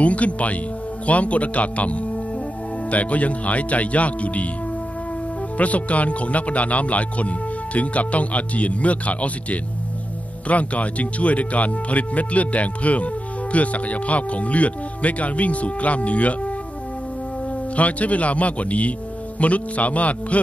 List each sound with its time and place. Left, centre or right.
0.0 s speech: left
5.6 s speech: left
17.7 s speech: left